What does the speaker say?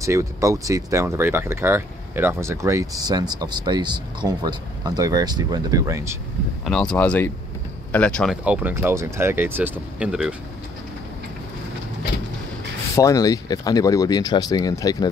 See, with both seats down at the very back of the car, it offers a great sense of space, comfort and diversity within the boot range, and also has a electronic open and closing tailgate system in the boot. Finally, if anybody would be interested in taking a